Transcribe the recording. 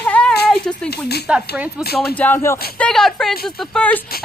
Hey, just think when you thought France was going downhill, they got Francis the First.